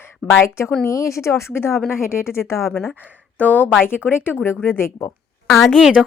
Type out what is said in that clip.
Bike যখন নিয়েই এসেছি অসুবিধা হবে না, হেঁটে হেঁটে যেতে হবে না, তো বাইকে করে একটু ঘুরে ঘুরে দেখব। আগে যখন।